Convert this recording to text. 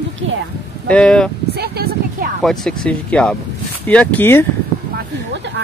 Do que é? É. Certeza que é quiabo. Pode ser que seja quiabo. E aqui... Lá tem outra.